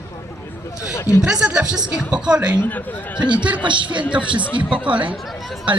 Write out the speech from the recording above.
Impreza dla wszystkich pokoleń to nie tylko święto wszystkich pokoleń, ale